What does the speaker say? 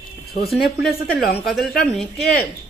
সজনে ফুলের সাথে লঙ্কা তেলটা মেখে।